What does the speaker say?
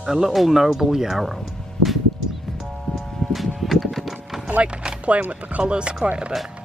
A little noble yarrow. I like playing with the colours quite a bit.